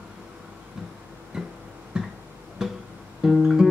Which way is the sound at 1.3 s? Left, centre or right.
Centre.